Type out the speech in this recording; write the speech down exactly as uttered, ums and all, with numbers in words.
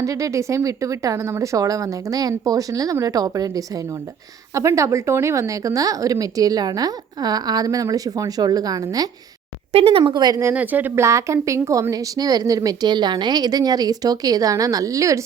പാൻറ്റിന്റെ design വിട്ടുവിട്ടാണ് നമ്മുടെ ഷോളെ വന്നേക്കുന്നത്. End പോർഷനിൽ നമ്മുടെ ടോപ്പിന്റെ ഡിസൈനും ഉണ്ട്. അപ്പം ഡബിൾ ടോണി വന്നേക്കുന്ന ഒരു മെറ്റീരിയലാണ് ആദ്യമേ നമ്മൾ ഷിഫോൺ ഷോളിൽ കാണുന്നത്. പിന്നെ നമുക്ക് വരുന്നതെന്ന് വെച്ചാൽ ഒരു black and pink കോമ്പിനേഷനിൽ വരുന്നൊരു മെറ്റീരിയലാണ്. ഇത് ഞാൻ റീസ്റ്റോക്ക് ചെയ്തതാണ്. നല്ലൊരു.